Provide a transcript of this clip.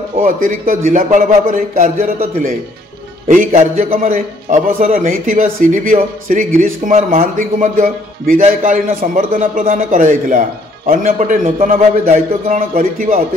ଓ ଅତିରିକ୍ତ ଜିଲ୍ଲାପାଳ ଭାବରେ କାର୍ଯ୍ୟରତ ଥିଲେ। ଏହି କାର୍ଯ୍ୟକ୍ରମରେ ଅବସର ନେଇଥିବା ସିଡିପିଓ ଶ୍ରୀ ଗିରୀଶ କୁମାର ମହାନ୍ତିଙ୍କୁ ମଧ୍ୟ ବିଦାୟକାଳୀନ ସମ୍ବର୍ଦ୍ଧନା ପ୍ରଦାନ କରାଯାଇଥିଲା। ଅନ୍ୟପଟେ ନୂତନ ଭାବେ ଦାୟିତ୍ୱ ଗ୍ରହଣ କରିଥିବା।